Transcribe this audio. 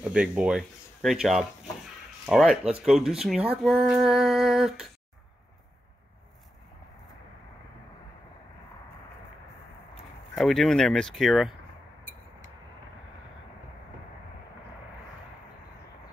A big boy. Great job. All right, let's go do some yard work. How we doing there, Miss Kira?